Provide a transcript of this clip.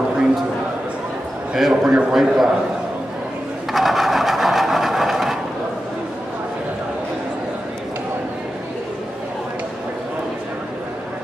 Cream to it. Okay, it'll bring it right back.